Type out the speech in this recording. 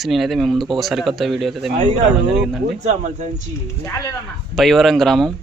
నేనైతే మీ ముందుకు ఒక సరికొత్త వీడియో అయితే మీ ముందుకు రావడం జరిగిందండి. బయ్యవరం గ్రామం,